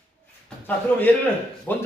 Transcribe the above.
자, 그럼 얘를 먼저.